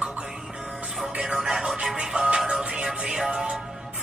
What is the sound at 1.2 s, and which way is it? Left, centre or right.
Music, centre.